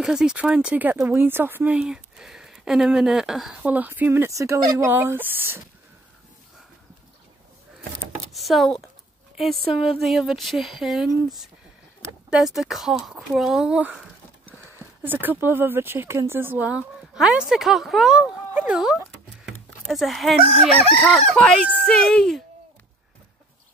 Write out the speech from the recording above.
Because he's trying to get the weeds off me in a minute. Well, a few minutes ago he was. So, here's some of the other chickens. There's the cockerel. There's a couple of other chickens as well. Hi, Mr. Cockerel. Hello. There's a hen here if you can't quite see.